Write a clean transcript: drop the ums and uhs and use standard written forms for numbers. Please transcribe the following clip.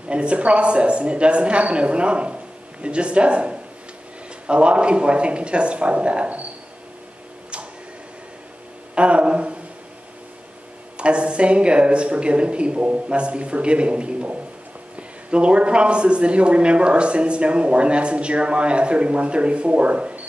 And it's a process, and it doesn't happen overnight. It just doesn't. A lot of people, I think, can testify to that. As the saying goes, forgiven people must be forgiving people. The Lord promises that He'll remember our sins no more, and that's in Jeremiah 31:34.